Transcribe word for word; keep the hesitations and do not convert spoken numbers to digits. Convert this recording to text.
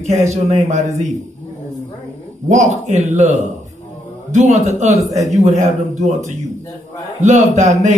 Cast your name out is evil. Walk in love. Do unto others as you would have them do unto you. That's right. Love thy neighbor.